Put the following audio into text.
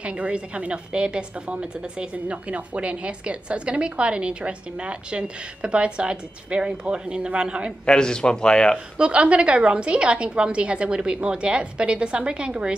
Kangaroos are coming off their best performance of the season, knocking off Woodend Hesket. So it's going to be quite an interesting match, and for both sides, it's very important in the run home. How does this one play out? Look, I'm going to go Romsey. I think Romsey has a little bit more depth, but if the Sunbury Kangaroos